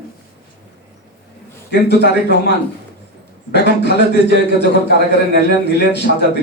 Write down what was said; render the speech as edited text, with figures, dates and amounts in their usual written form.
কিন্তু তারেক রহমান বেগম খালেদা জিয়াকে যখন কারাগারে নিলেন, সাজা দিলেন।